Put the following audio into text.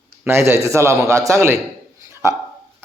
नाही जायचं. चला मग, आज चांगलं आहे.